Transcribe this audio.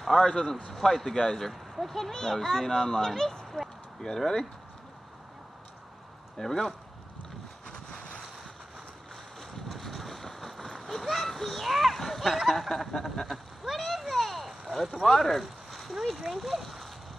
Ours wasn't quite the geyser that we've seen online. You guys ready? There we go. Is that beer? What is it? It's water. Can we drink it?